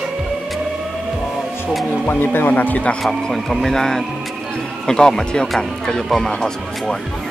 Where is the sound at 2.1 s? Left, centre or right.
Left.